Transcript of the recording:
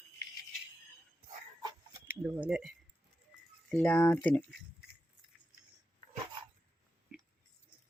അതുപോലെ എല്ലാത്തിനും.